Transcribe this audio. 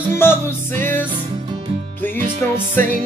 Mother says, please don't say.